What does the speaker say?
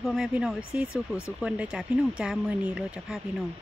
พ่อแม่พี่น้องเอฟซีสู่ผู้สู่คนเด้อจ้า พี่น้องจ้า มื้อนี้โรสจะพาพี่น้อง